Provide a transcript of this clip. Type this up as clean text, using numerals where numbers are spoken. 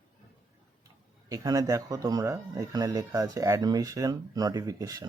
এখানে দেখো তোমরা, এখানে লেখা আছে অ্যাডমিশন নোটিফিকেশন।